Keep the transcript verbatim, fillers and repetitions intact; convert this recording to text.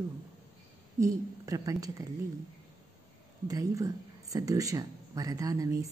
ಈ ಪ್ರಪಂಚದಲ್ಲಿ ದೈವ ಸದೃಶ ವರದಾನವೇ.